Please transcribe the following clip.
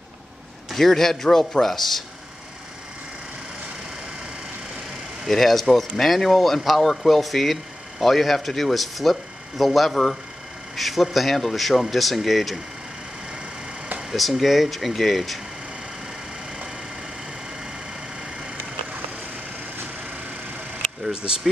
Geared head drill press. It has both manual and power quill feed. All you have to do is flip the lever, flip the handle to show them disengaging. Disengage, engage. There's the speed.